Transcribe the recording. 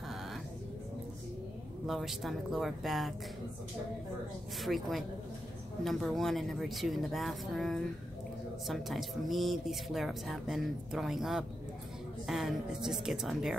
Lower stomach, lower back, frequent number one and number two in the bathroom. Sometimes for me, these flare-ups happen, throwing up, and it just gets unbearable.